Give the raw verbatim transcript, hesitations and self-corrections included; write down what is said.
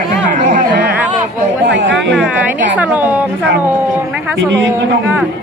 อ่าโบกโบกใส่กล้องหน่อยนี่สโลงสโลงนะคะสโลงแล้วก็